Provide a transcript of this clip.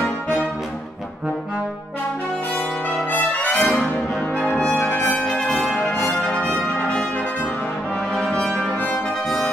(no speech)